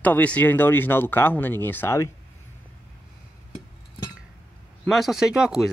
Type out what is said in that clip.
Talvez seja ainda original do carro, né? Ninguém sabe. Mas só sei de uma coisa.